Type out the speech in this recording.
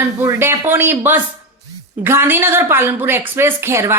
Palanpur ડેપોની બસ Gandhinagar Palanpur express Kherva.